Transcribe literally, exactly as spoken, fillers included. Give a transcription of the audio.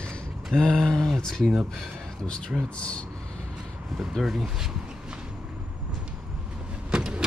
Uh, let's clean up those threads. A bit dirty.